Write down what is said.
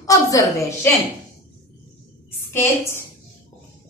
Observation. Sketch.